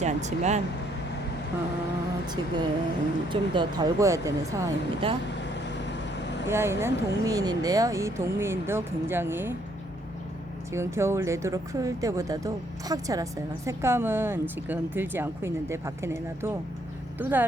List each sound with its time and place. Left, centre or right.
0.0 s speech: right
2.2 s speech: centre
5.4 s vehicle: left
6.5 s speech: centre
10.7 s speech: centre